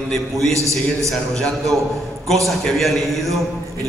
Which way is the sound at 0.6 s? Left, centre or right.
Right.